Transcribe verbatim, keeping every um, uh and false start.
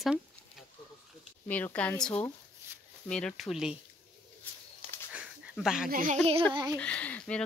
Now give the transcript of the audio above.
मेरो कान्छो, मेरो ठुले भाग्यो। मेरो।